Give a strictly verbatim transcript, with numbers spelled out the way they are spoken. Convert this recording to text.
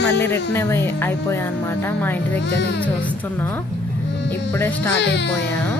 మళ్ళీ రిటర్న్ అయిపోయా అనమాట. మా ఇంటి దగ్గర నుంచి వస్తున్నాం, ఇప్పుడే స్టార్ట్ అయిపోయాం.